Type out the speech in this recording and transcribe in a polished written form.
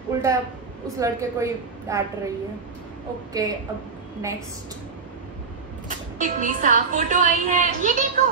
उल्टा उस लड़के को ही डांट रही है। ओके, अब नेक्स्ट। कितनी साफ फोटो आई है। ये देखो।